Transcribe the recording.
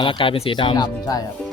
แล้วกลายเป็นสีดำ ใช่ครับ